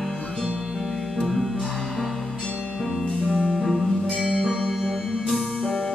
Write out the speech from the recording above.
(no speech)